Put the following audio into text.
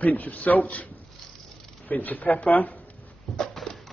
Pinch of salt, pinch of pepper.